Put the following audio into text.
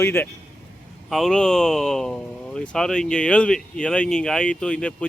ಹೋಗಿದೆ. ಅವರು ಸಾರ್ ಹಿಂಗೆ ಹೇಳಿದ್ವಿ, ಎಲ್ಲ ಹಿಂಗೆ ಹಿಂಗೆ ಆಯಿತು ಹಿಂದೆ. ಪೂಜೆ.